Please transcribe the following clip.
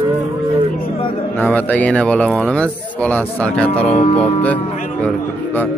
Navbatdagi yana bola molimiz, bolasi sal kattaroq bo'lib qolibdi, ko'rib turibsizlar.